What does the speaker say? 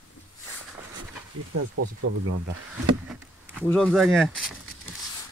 I w ten sposób to wygląda. Urządzenie.